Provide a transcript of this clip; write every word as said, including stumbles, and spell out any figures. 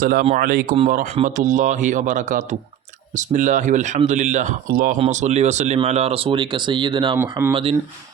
അസ്സലാമു അലൈക്കും വറഹ്മത്തുള്ളാഹി വബറകാത്തു. ബിസ്മില്ലാഹി വൽഹംദുലില്ലാഹ്. അല്ലാഹുമ്മ സ്വല്ലി വസല്ലിം അലാ റസൂലിക സയ്യിദിന മുഹമ്മദിൻ.